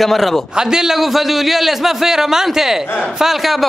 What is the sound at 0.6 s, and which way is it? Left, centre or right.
A man's voice, centre.